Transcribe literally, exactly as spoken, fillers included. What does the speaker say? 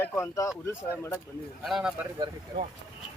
ಬೇಕು ಅಂತ ಉರುಳು ಸೇವೆ ಮಾಡಕ್ ಬಂದಿದ್ದೀನಿ. ಅಣ್ಣ ಅಣ್ಣ, ಬರ್ರಿ ಬರ್ರಿ.